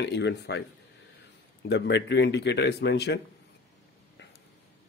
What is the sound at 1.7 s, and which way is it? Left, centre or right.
Speech, left.